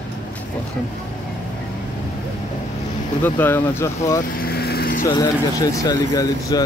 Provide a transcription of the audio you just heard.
Baxın. Burada dayanacaq var. Küçələr qəşəng səliqəli düzəlib.